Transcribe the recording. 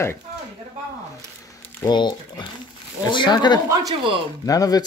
Oh, you got a bomb. Well, it's not gonna. A whole bunch of them. None of it's.